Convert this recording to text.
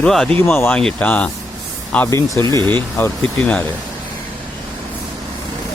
ரூபா அதிகமாக வாங்கிட்டான் அப்படின்னு சொல்லி அவர் திட்டினார்.